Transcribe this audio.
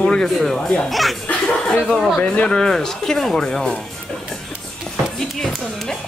모르겠어요. 그래서 메뉴를 시키는 거래요. 네 뒤에 있었는데?